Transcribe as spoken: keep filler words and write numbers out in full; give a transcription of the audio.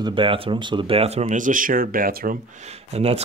The bathroom. So the bathroom is a shared bathroom, and that's